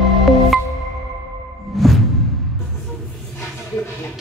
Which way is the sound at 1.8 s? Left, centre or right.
Centre.